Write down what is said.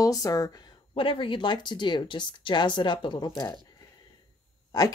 or whatever you'd like to do. Just jazz it up a little bit. I